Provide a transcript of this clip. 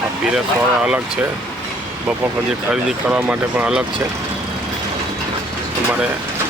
આ પીરસવાળા અલગ છે, બપોર પછી ખરીદી કરવા માટે પણ અલગ છે. તમારે.